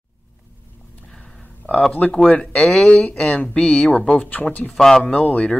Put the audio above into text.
If liquid A and B were both 25 milliliters,